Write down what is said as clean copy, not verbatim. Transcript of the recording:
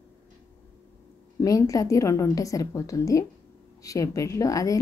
Main cloth రెండు ఉంటే సరిపోతుంది షేప్ బెల్ట్లు. అదే.